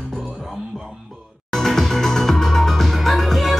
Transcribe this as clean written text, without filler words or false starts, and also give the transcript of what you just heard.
I'm